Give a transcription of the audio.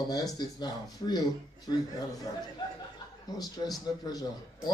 My estate now. Free, oh, free. You understand? No stress, no pressure.